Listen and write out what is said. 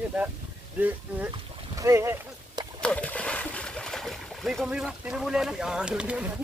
Hei, hei. Beri ko, beri ko. Sini boleh lah.